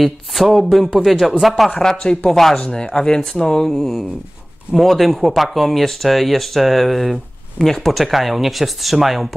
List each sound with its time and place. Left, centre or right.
0.0 s speech: centre
1.8 s speech: centre